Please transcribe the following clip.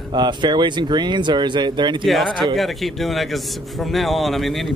Fairways and greens, or is there anything else to it? I've got to keep doing that because from now on, I mean, any